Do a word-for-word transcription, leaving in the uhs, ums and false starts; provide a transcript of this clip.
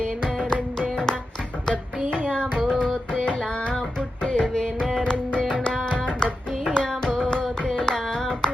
न रंजना, डब्बियां बोतलां पुट्ट वे न रंजना, डब्बियां बोतलां।